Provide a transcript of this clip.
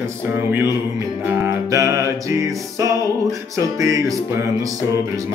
Canção iluminada de sol, soltei os panos sobre os